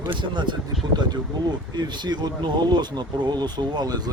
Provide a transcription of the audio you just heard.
18 депутатів було, і всі одноголосно проголосували за.